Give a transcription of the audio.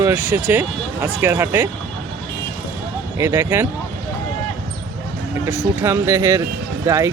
এসেছে আজকের হাটে। এই দেখেন একটা সুঠাম দেহের গাই।